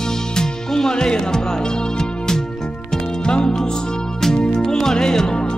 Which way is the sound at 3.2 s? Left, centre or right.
Left.